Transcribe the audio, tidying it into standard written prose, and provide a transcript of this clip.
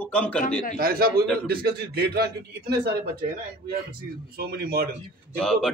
कम कर देती है। तारिक साहब, we will discuss it later on, क्योंकि इतने सारे बच्चे हैं ना, we have to see so many models. But.